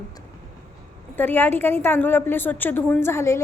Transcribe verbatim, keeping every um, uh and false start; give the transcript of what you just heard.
तर या ठिकाणी तांदूळ आपले स्वच्छ धुवून झालेले.